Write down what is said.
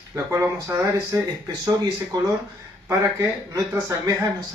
La cual vamos a dar ese espesor y ese color para que nuestras almejas nos